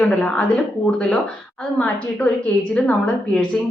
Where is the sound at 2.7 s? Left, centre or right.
Centre.